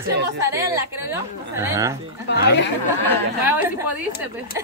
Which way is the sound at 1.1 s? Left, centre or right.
Centre.